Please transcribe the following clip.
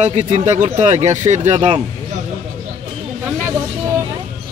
কি চিন্তা করতে হয় গ্যাসের যা দাম? আমরা গত